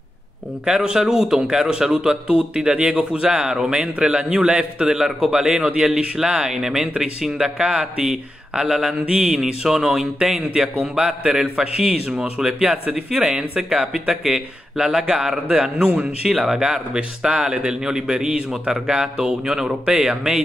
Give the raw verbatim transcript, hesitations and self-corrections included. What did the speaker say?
Un caro saluto, un caro saluto a tutti da Diego Fusaro. Mentre la New Left dell'arcobaleno di Elly Schlein e mentre i sindacati alla Landini sono intenti a combattere il fascismo sulle piazze di Firenze, capita che la Lagarde annunci, la Lagarde vestale del neoliberismo targato Unione Europea, Made